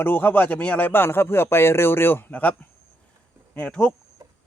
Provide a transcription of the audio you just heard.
มาดูครับว่าจะมีอะไรบ้างนะครับ เพื่อไปเร็วๆนะครับ เนี่ยทุก